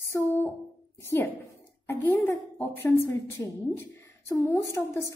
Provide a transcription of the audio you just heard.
So here again the options will change. So most of the